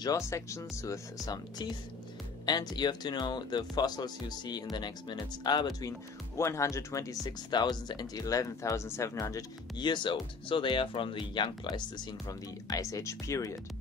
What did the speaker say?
Jaw sections with some teeth. And you have to know the fossils you see in the next minutes are between 126,000 and 11,700 years old. So they are from the young Pleistocene, from the Ice Age period.